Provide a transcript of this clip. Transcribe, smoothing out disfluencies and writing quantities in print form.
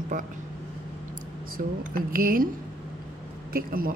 Nampak? So again, take a mop.